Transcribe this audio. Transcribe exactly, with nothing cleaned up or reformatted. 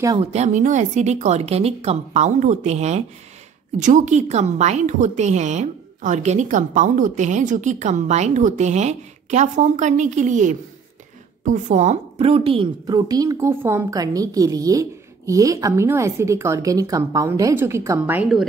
क्या होते हैं? अमीनो एसिड एक ऑर्गेनिक कंपाउंड होते हैं जो कि कंबाइंड होते हैं, ऑर्गेनिक कंपाउंड होते हैं जो कि कंबाइंड होते हैं क्या फॉर्म करने के लिए? To form protein. Protein को फॉर्म करने के लिए ये अमीनो एसिड एक ऑर्गेनिक कंपाउंड है जो कि कंबाइंड हो रहा है।